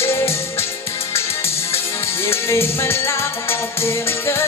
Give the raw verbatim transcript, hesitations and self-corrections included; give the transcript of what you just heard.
E mei me lak mo.